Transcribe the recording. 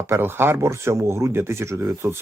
Перл-Харбор 7 грудня.